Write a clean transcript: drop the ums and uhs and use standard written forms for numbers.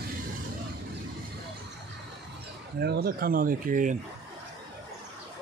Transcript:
Аягы да канал экен.